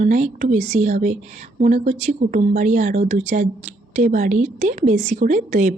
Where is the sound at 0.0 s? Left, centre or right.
Right.